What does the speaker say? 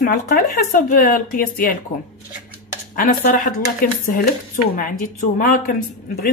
معلقه على حسب القياس ديالكم. أنا الصراحة الله كنستهلك الثومه، عندي الثومه كنبغي.